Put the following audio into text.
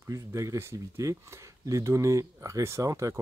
Plus d'agressivité. Les données récentes.